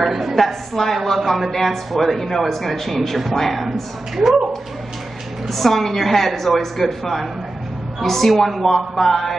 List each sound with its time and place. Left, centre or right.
0.0 s a woman's voice: centre
0.4 s a woman's voice: centre
5.5 s a woman's voice: centre